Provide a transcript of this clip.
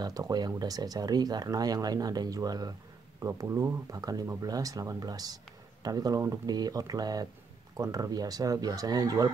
toko yang udah saya cari, karena yang lain ada yang jual 20, bahkan 15, 18. Tapi kalau untuk di outlet counter biasa, biasanya jual.